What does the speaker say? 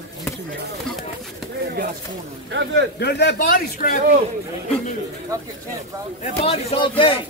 Go to that body, Scrappy. That body's all day.